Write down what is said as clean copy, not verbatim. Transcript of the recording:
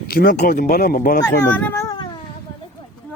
Kime koydun? Bana mı? Bana koymadın. Bana.